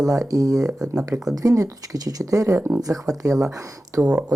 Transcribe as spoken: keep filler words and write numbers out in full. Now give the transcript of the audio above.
І, наприклад, дві ниточки чи чотири захватила, то.